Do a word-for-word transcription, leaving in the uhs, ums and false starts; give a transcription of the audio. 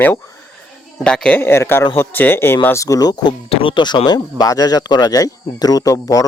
ডাকে। এর কারণ হচ্ছে এই মাছগুলো খুব দ্রুত সময়ে বাজারজাত করা যায়, দ্রুত বড়।